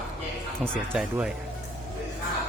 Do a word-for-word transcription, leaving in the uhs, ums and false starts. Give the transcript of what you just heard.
ต้องเสียใจด้วย